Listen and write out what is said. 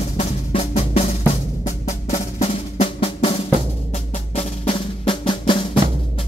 (no speech)